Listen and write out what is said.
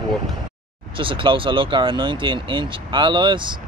Work. Just a closer look at our 19-inch alloys.